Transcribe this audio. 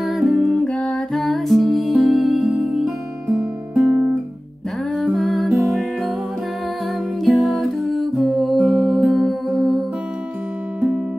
가는가 다시 나만 홀로 남겨두고.